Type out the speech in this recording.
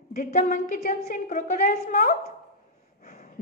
Did the monkey jump in crocodile's mouth?